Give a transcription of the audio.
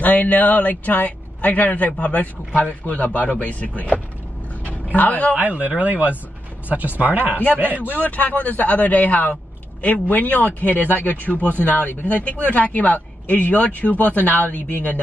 I know, like I'm trying to say public school, private schools are better, basically. I literally was such a smart ass. Yeah, because we were talking about this the other day, how if when you're a kid, is that your true personality? Because I think we were talking about, is your true personality being a